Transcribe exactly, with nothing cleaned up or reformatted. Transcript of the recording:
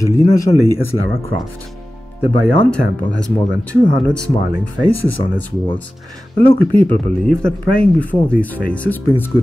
Angelina Jolie as Lara Croft. The Bayon Temple has more than two hundred smiling faces on its walls. The local people believe that praying before these faces brings good